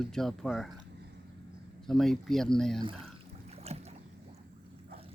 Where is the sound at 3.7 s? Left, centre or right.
Right.